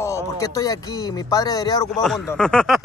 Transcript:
¿Por qué estoy aquí? Mi padre debería haber ocupado condón.